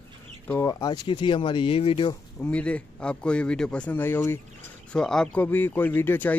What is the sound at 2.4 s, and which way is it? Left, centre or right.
Speech, centre.